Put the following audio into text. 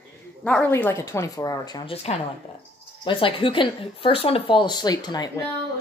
Not really like a 24-hour challenge. It's kind of like that. But it's like who can first one to fall asleep tonight wins. No.